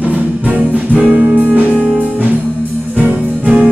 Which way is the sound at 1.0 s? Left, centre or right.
Centre.